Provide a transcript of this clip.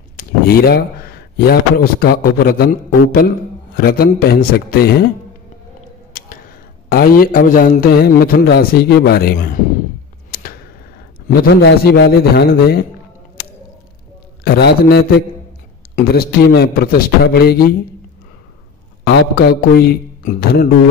हीरा या फिर उसका उपरतन ओपल रतन पहन सकते हैं। आइए अब जानते हैं मिथुन राशि के बारे में। मिथुन राशि वाले ध्यान दें, राजनीतिक दृष्टि में प्रतिष्ठा बढ़ेगी। आपका कोई धन डूबा।